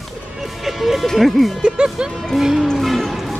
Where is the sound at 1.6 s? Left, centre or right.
Right.